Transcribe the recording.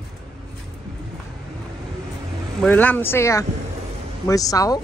15 xe 16.